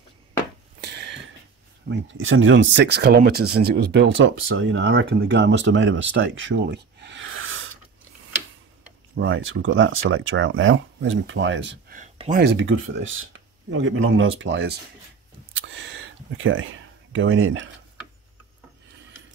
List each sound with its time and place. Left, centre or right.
0.7 s a sound: right
1.9 s speech: right
9.2 s speech: right
11.9 s speech: right